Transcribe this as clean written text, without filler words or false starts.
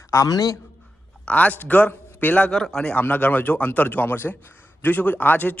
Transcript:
આમની આ જ ઘર, પેલા ઘર અને આમના ઘરમાં જો અંતર જોવા મળશે. જોઈ શકો છો, આ છે.